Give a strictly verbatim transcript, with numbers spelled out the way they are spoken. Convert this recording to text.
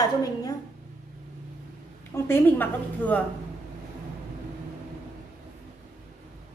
Cho mình nhá. Không tí mình mặc nó bị thừa.